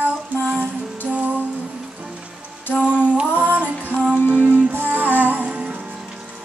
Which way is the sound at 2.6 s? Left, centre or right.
Left.